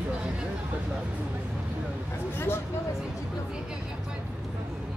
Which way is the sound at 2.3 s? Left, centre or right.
Left.